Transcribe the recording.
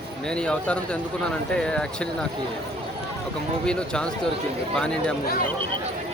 నేను ఈ అవతారంతో ఎందుకున్నానంటే, యాక్చువల్లీ నాకు ఒక మూవీలో ఛాన్స్ దొరికింది, పాన్ ఇండియా మూవీలో.